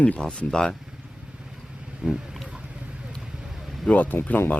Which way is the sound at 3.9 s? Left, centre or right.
Left.